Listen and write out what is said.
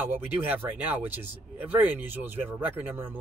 What we do have right now, which is very unusual, is we have a record number of